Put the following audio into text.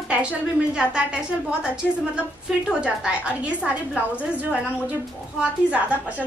टैशल भी मिल जाता है, टैशल बहुत अच्छे से मतलब फिट हो जाता है। और ये सारे ब्लाउजेस जो है ना मुझे बहुत ही ज़्यादा पसंद।